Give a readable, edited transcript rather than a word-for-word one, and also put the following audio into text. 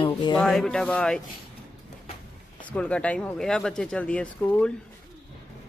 हो गया। बाय बेटा बाय। स्कूल का टाइम हो गया, बच्चे चल दिए स्कूल।